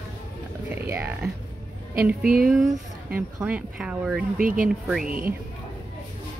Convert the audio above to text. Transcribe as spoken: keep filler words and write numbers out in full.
Okay, yeah. Infused and plant-powered, vegan free.